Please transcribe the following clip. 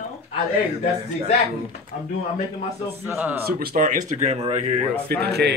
Hey, that's exactly. I'm making myself useful. Superstar Instagrammer right here, 50K.